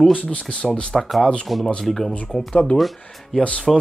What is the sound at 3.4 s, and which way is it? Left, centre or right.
Speech, left.